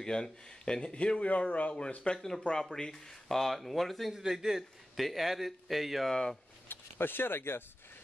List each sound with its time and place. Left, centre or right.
0.0 s a man's voice: centre
2.4 s speech: centre
4.1 s a man's voice: centre
6.0 s speech: centre
6.7 s speech: left